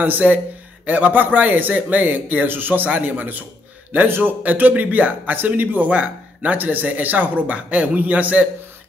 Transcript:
Sɛ papa koraa yɛ sɛ mɛyɛ yɛn sosɔ saa nneɛma no so, nanso ɛtɔ biri bi a asɛm no bi wɔ hɔ a na akyerɛ sɛ ɛhyɛ ahoroba a ɛho hia sɛ.